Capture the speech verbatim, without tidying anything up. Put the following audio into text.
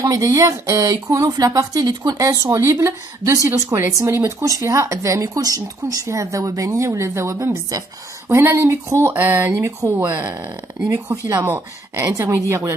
Intermédiaires يكونوا في la partie اللي تكون insoluble du cytosquelette، تسمى اللي ما تكونش فيها ما يكونش ما تكونش فيها الذوبانيه ولا الذوبان بزاف. وهنا les micro les micro les microfilaments intermédiaires ولا.